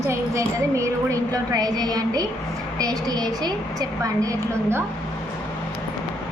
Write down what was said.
Use అవుతుంది. మీరు కూడా ఇంట్లో ట్రై చేయండి, టేస్ట్ చేసి చెప్పండి ఎట్లుందో.